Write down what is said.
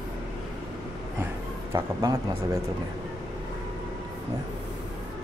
Nah, cakep banget master bedroomnya. Ya.